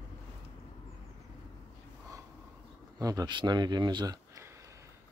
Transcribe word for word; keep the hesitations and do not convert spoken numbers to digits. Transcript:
Dobra, przynajmniej wiemy, że